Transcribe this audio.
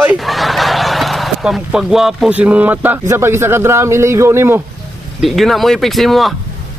Oy. Pampagwapo si mong mata. Isa pag isa ka drum iligo nimo. Di gyud na mo ipik si mo ah.